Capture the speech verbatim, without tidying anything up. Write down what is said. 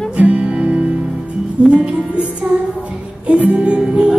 Look at the stuff, isn't it neat?